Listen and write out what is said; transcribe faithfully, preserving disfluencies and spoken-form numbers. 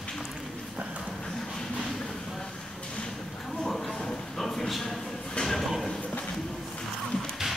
Come on, come on. Don't feel shy. Feel at home.